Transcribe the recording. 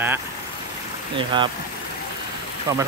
นี่ครับ ก็ไม่